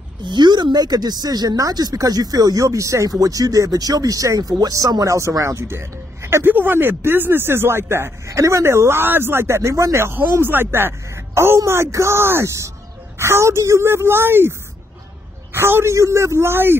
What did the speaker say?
You to make a decision, not just because you feel you'll be shamed for what you did, but you'll be shamed for what someone else around you did. And people run their businesses like that. And they run their lives like that. And they run their homes like that. Oh my gosh. How do you live life? How do you live life?